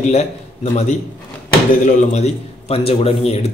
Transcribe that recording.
இல்லை இந்த மாதிரி இந்த இதில் உள்ள மாதிரி பஞ்சை கூட நீங்கள் எடுத்து.